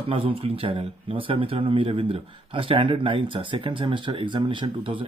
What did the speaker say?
Zoom schooling channel. नमस्कार मित्रांनो, मी रवींद्र. हा स्टँडर्ड 9चा second semester examination.